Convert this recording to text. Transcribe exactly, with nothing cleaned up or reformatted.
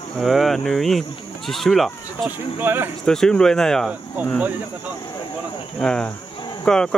Ờ, nữ chỉ xíu là. Tôi xíu luôn này à. À, có có.